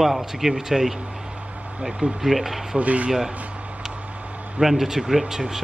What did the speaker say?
Well, to give it a good grip for the render to grip to.